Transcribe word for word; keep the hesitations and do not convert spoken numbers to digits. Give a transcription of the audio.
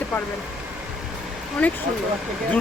পারবেন, অনেক সুন্দর।